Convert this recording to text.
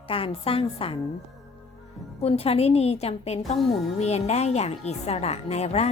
การสร้างสรรค์ กุณฑลินีจำเป็นต้องหมุนเวียนได้อย่างอิสระในร่าง